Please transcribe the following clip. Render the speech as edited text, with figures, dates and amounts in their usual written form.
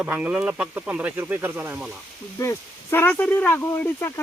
भांगलनला फक्त 1500 रुपये खर्च आला आहे मला. बेस्ट. सरासरी लागवडीचा.